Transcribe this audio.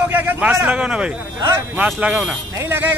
Mask लगाओ ना भाई, मास्क लगाओ ना। नहीं लगाएगा।